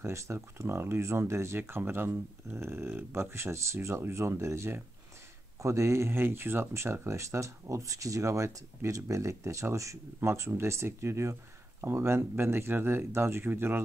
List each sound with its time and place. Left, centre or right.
0.0 s speech: right
1.6 s speech: right